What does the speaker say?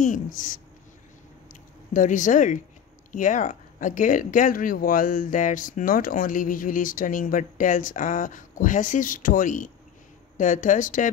Themes. The result? Yeah, a gallery wall that's not only visually stunning but tells a cohesive story. The third step.